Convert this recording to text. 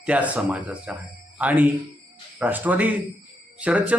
त्याच समाजाचा आहे. आणि राष्ट्रवादी शरदचंद्र.